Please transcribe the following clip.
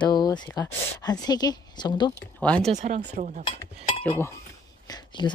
제가 한 3개 정도? 완전 사랑스러운 화분. 요거. 이거.